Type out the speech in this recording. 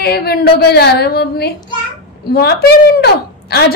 Window पे जा रहे हैं वो अपनी, वहां पे विंडो। आ।